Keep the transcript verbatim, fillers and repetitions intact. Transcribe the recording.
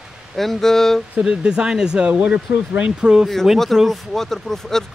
And uh, So the design is uh, waterproof, rainproof, windproof. Waterproof, waterproof, earth,